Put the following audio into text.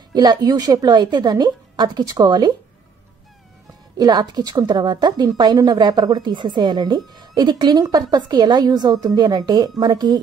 ఇలా యూ షేప్లో అయితే దాన్ని అతికించుకోవాలి. ఇలా అతికించుకున్న తర్వాత దీనిపైన ఉన్న వ్రాపర్ కూడా తీసేసేయాలండి. ఇది క్లీనింగ్ పర్పస్కి ఎలా యూజ్ అవుతుంది అని అంటే మనకి